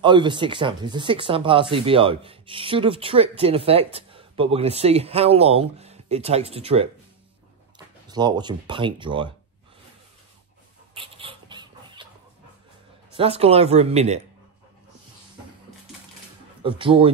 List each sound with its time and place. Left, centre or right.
0.0 s speech: centre
8.1 s speech: centre
11.0 s dog: centre
13.1 s speech: centre
16.6 s speech: centre